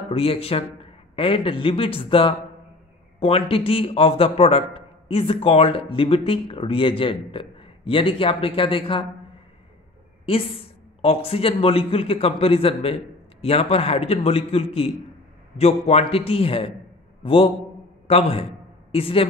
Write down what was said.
Reaction and limits the quantity of the product is called limiting reagent. यानी कि आपने क्या देखा, इस ऑक्सीजन मॉलिक्यूल के कंपैरिजन में यहाँ पर हाइड्रोजन मॉलिक्यूल की जो क्वांटिटी है वो कम है, इसलिए।